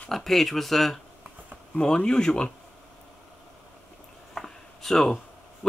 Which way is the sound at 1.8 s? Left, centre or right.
Centre.